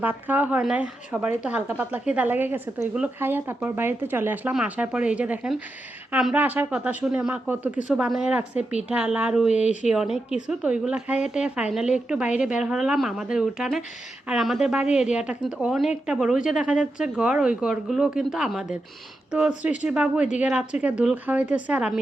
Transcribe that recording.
ভাত খাওয়া হয় নাই, সবারই তো হালকা পাতলা খিদা লেগে গেছে, তো এগুলো খাইয়া তারপর বাড়িতে চলে আসলাম। আসার পরে এই যে দেখেন আমরা আসার কথা শুনে মা কত কিছু বানিয়ে রাখছে, পিঠা লাড়ু এই সে অনেক কিছু। তো ওইগুলো খাইয়ে টাইয়ে ফাইনালি একটু বাইরে বের হলাম আমাদের উঠানে। আর আমাদের বাড়ির এরিয়াটা কিন্তু অনেকটা বড়, ওই যে দেখা যাচ্ছে ঘর, ওই ঘরগুলোও কিন্তু আমাদের। তো সৃষ্টির বাবু এদিকে রাত্রিকে দুল খাওয়াইতেছে আর আমি।